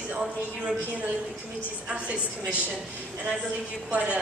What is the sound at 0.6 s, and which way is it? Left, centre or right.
A woman's voice, right.